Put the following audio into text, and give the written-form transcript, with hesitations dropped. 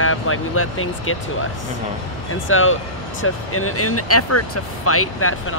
Like, we let things get to us. And so in an effort to fight that phenomenon,